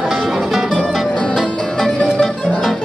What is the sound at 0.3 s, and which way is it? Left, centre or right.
Music, centre.